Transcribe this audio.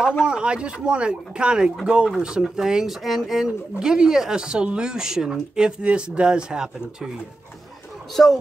I just want to kind of go over some things and give you a solution if this does happen to you. So